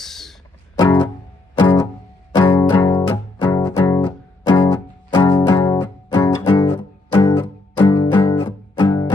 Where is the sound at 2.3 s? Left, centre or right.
Centre.